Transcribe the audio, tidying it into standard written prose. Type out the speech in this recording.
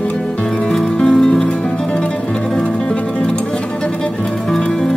(no speech)